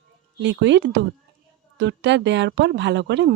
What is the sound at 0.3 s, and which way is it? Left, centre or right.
Speech, right.